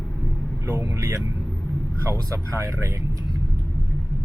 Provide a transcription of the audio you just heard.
โรงเรียน เขาสะพายแรง